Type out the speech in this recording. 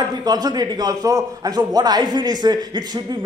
Be concentrating also. And so what I feel is it should be.